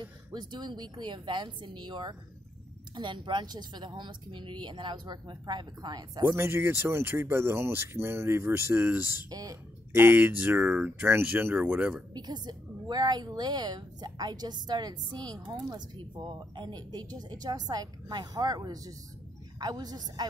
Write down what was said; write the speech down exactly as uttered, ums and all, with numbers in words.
Was doing weekly events in New York, and then brunches for the homeless community, and then I was working with private clients. That's What made you get so intrigued by the homeless community versus it, AIDS or transgender or whatever? Because where I lived, I just started seeing homeless people, and it, they just, it just like, my heart was just, I was just, I